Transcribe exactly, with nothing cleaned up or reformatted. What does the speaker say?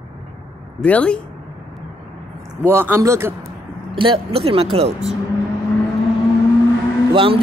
Really? Well, I'm looking, look, look at my clothes. Well, I'm